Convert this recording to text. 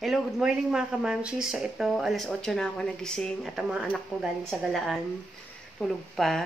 Hello, good morning mga kamamshi. So ito, alas 8 na ako nagising at ang mga anak ko galing sa galaan. Tulog pa.